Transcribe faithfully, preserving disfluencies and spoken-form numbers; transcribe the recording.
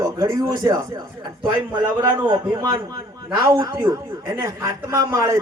ઘડ્યું છે, અને તોય મલાવરાનું અભિમાન ના ઉતર્યું. એને હાથમાં માળે.